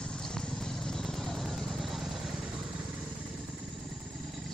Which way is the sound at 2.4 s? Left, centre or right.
Right.